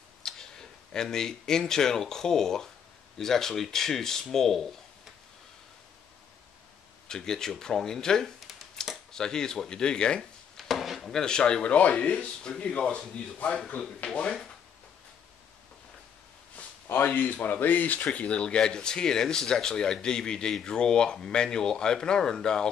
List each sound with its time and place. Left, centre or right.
0.2 s speech: centre
7.1 s speech: centre
8.8 s camera: centre
9.1 s speech: centre
10.6 s wood: centre
11.0 s speech: centre
11.7 s speech: left
16.9 s speech: left
18.0 s speech: left